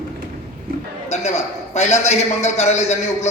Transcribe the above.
धन्यवाद. पहिल्यांदा हे मंगल कार्यालय ज्यांनी उपलब्ध.